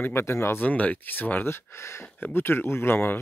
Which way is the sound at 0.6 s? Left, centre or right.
Left.